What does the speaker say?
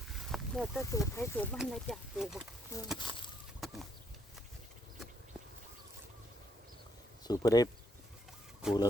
แล้วแต่สูตรไผสูตรมันเลยจ้ะ ปลูกบักหุ่ง สูตรผู้ใดปลูกแล้ว